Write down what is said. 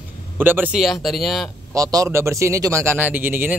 Udah bersih ya, tadinya kotor udah bersih, ini cuma karena digini-gini.